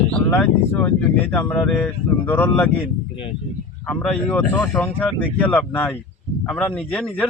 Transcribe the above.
আল্লায় দিছইন দুনিয়াত আমরারে সুন্দরর লাগিন। জি, জি। আমরা ই অত সংসার দেখিয়া লাভ নাই, আমরা নিজে নিজের